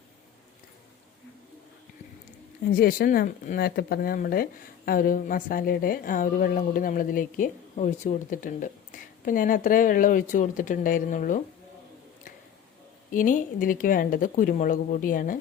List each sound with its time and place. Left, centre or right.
2.7 s a woman's voice: left
13.1 s a woman's voice: left